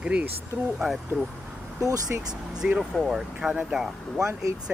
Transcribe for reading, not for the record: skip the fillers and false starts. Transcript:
Greece, 2604, Canada, 18.